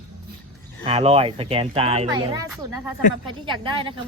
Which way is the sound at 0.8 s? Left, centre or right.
Right.